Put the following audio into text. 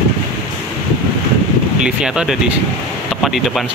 Liftnya itu ada di tepat di depan.